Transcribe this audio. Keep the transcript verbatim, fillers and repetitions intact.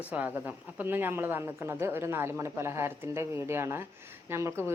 സ്വാഗതം. അപ്പം ഇന്ന് നമ്മൾ വന്നിരിക്കുന്നത് ഒരു നാല് മണി പലഹാരത്തിന്റെ വീഡിയോ ആണ്. നമ്മൾക്ക്.